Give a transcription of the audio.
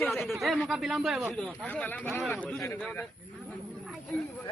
এ মোকাবিলা।